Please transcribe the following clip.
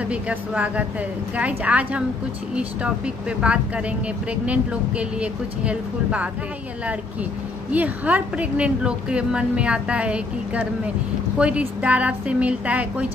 सभी का स्वागत है। गाइज आज हम कुछ इस टॉपिक पे बात करेंगे, प्रेग्नेंट लोग के लिए कुछ हेल्पफुल बात है। ये लड़की, ये हर प्रेग्नेंट लोग के मन में आता है कि घर में कोई रिश्तेदार आपसे मिलता है, कोई।